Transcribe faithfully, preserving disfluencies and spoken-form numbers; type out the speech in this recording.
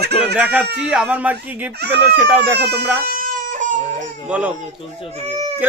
তো দেখাচ্ছি আমার মা কি গিফট পেলো সেটাও দেখো তোমরা, বলো। চলছে ওদিকে।